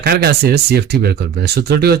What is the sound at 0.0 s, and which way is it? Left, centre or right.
Speech, right.